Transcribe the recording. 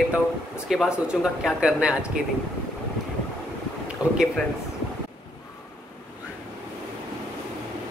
लेता हूँ, उसके बाद सोचूंगा क्या करना है आज के दिन। Okay friends.